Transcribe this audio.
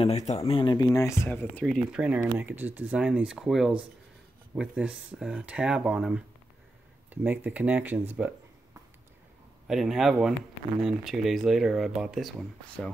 And I thought, man, it'd be nice to have a 3D printer and I could just design these coils with this tab on them to make the connections, but I didn't have one, and then 2 days later I bought this one. So.